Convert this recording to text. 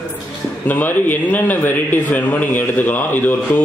இந்த மாதிரி என்னென்ன வெரைட்டிஸ் வேணுமோ நீங்கள் எடுத்துக்கலாம். இது ஒரு 2.